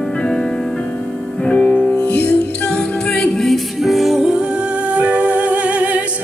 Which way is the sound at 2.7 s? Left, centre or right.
Centre.